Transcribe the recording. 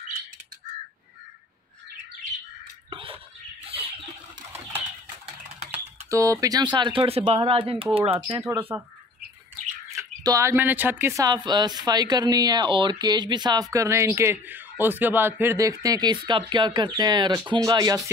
तो पिजन सारे थोड़े से बाहर आज इनको उड़ाते हैं थोड़ा सा। तो आज मैंने छत की साफ सफाई करनी है और केज भी साफ़ करने हैं इनके। उसके बाद फिर देखते हैं कि इसका अब क्या करते हैं, रखूँगा या।